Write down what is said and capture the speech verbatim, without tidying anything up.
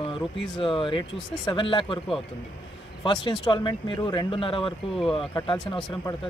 Rupees rate చూస్తే seven lakh వరకు అవుతుంది. ఫస్ట్ ఇన్స్టాల్మెంట్ మీరు రెండున్నర వరకు కట్టాల్సిన అవసరం పడుతుంది.